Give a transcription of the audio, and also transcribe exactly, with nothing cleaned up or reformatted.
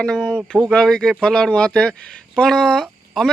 ફૂગ આવી ગઈ, ફલાણું, આ તે, પણ અમે.